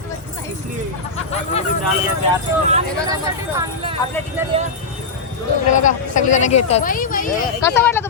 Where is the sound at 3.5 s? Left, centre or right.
Centre.